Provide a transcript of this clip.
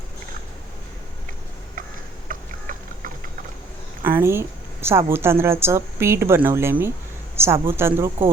आणि साबू तांदळाचं पीठ बनवले मी. साबू तांदूळ.